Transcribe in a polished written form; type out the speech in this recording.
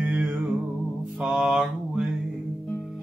Far away.